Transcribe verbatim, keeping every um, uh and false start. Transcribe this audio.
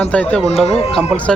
అయితే ఉండవు కంపల్సరీ.